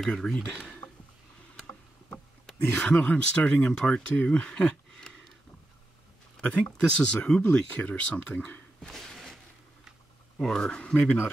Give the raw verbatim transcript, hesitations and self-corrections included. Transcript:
Good read. Even though I'm starting in part two. I think this is a Hubley kit or something. Or maybe not.